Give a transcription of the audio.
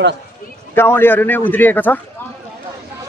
गाउँलेहरू नै उत्रिएको छ।